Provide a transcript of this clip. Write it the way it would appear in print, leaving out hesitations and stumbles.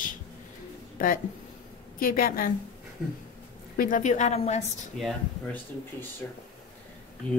But yay, Batman. We love you, Adam West. Yeah, rest in peace, sir.